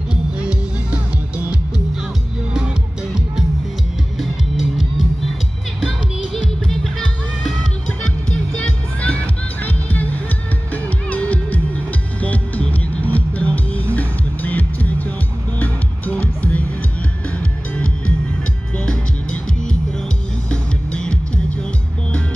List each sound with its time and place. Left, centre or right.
0.1 s music: right
4.2 s music: centre
6.3 s music: centre
8.5 s music: left
18.9 s music: centre